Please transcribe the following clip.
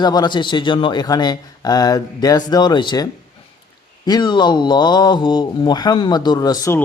আবার আছে, সেই জন্য এখানে ড্যাশ দেওয়া রয়েছে। ইল্লাল্লাহু মুহাম্মাদুর।